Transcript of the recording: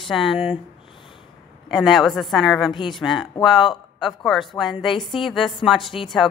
And that was the center of impeachment. Well, of course, when they see this much detail